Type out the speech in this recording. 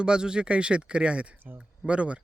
आजूबाजूचे काही शेतकरी आहेत, हो. बरोबर.